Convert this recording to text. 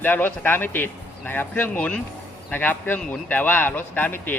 แล้วรถสตาร์ทไม่ติดนะครับ เครื่องหมุนนะครับ เครื่องหมุนแต่ว่ารถสตาร์ทไม่ติด